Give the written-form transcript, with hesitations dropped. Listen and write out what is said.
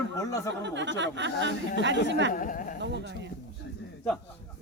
몰라서 그러면 어쩌라고. 따지지 마. 넘어가요. 자.